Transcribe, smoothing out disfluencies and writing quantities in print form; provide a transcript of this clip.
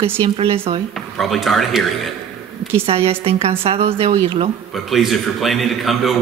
Que siempre les doy. You're probably tired of hearing it. Quizá ya estén cansados de oírlo. But please, if you're planning to come to a